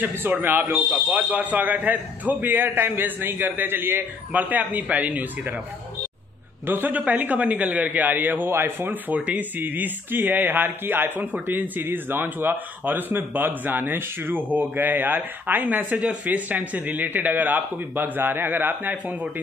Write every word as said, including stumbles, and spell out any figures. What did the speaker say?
Episode में आप लोगों का बहुत बहुत स्वागत है। तो beer time waste नहीं करते, चलिए बढ़ते हैं अपनी पहली न्यूज़ की तरफ। दोस्तों जो पहली खबर निकल करके आ रही है वो आईफोन चौदह सीरीज़ की है यार कि आईफोन चौदह सीरीज़ लॉन्च हुआ और उसमें बग्स आने शुरू हो गए यार। I message और फेस टाइम से रिलेटेड अगर आपको भी बग्स आ रहे हैं, अगर आपने आईफोन चौदह।